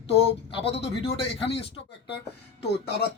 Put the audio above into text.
তো আপাতত ভিডিওটা এখানেই স্টপ একটা। তো তারা।